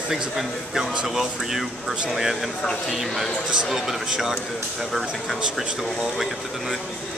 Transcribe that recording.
Things have been going so well for you personally and for the team. Just a little bit of a shock to have everything kind of screech to a halt like it did tonight.